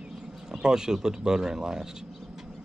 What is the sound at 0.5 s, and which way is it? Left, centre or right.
Speech, centre.